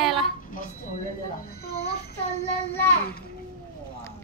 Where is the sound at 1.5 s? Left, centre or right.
Left.